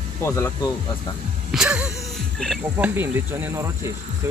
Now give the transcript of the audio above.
Poză la cu asta. O combin, deci o nenorocești. Se